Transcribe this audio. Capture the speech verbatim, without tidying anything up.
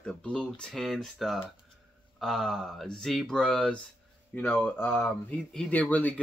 The blue tints, the uh, zebras, you know, um, he, he did really good.